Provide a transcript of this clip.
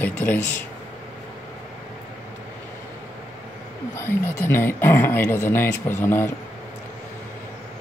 Ahí lo tenéis, perdonad.